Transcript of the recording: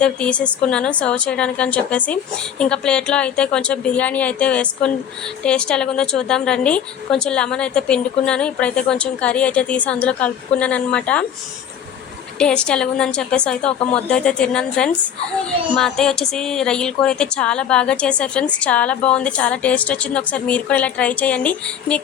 తీసేసుకున్నాను సర్వ్ చేయడానికి అని చెప్పేసి. ఇంకా ప్లేట్లో అయితే కొంచెం బిర్యానీ అయితే వేసుకుని టేస్ట్ ఎలాగుందో చూద్దాం రండి. కొంచెం లెమన్ అయితే పిండుకున్నాను. ఇప్పుడైతే కొంచెం కర్రీ అయితే తీసి అందులో కలుపుకున్నాను అనమాట. టేస్ట్ ఎలాగుందని చెప్పేసి అయితే ఒక ముద్ద అయితే తిన్నాను ఫ్రెండ్స్. మా అత్తయ్య వచ్చేసి రొయ్యల కూర అయితే చాలా బాగా చేశారు ఫ్రెండ్స్. చాలా బాగుంది, చాలా టేస్ట్ వచ్చింది. ఒకసారి మీరు కూడా ఇలా ట్రై చేయండి. మీకు.